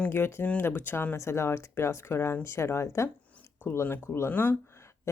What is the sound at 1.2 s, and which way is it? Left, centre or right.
Speech, left.